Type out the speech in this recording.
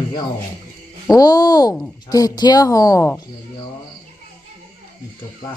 Ô, thế thế hồ.